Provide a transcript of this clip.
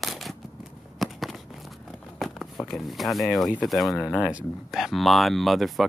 Fucking goddamn, he fit that one there nice. My motherfucking.